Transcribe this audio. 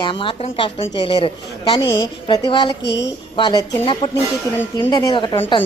ఏమాత్రం కష్టం చేయలేరు. కానీ ప్రతి వాళ్ళకి వాళ్ళ చిన్నప్పటి నుంచి తిని తిండి అనేది ఒకటి ఉంటుంది.